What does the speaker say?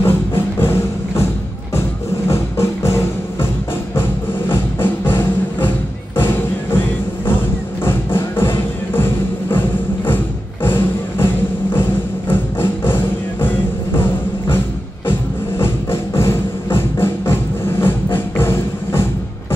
(no speech)